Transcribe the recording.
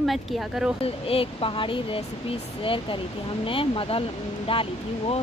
मत किया करो। एक पहाड़ी रेसिपी शेयर करी थी हमने, मतलब डाली थी वो।